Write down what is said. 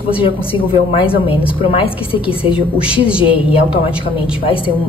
Você já consigo ver o mais ou menos, por mais que esse aqui seja o XG e automaticamente vai ser um